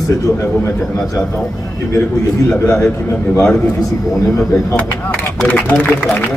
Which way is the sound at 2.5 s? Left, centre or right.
Centre.